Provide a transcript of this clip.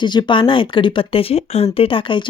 जे पानं आहेत कढीपत्त्याचे ते टाकायचे.